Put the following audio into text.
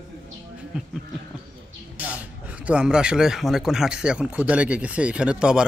তো আমরা আসলে অনেকক্ষণ হাঁটছি, এখন ক্ষুধা লেগে গেছে। এখানে তবার।